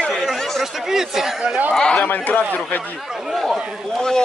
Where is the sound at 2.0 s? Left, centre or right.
Left.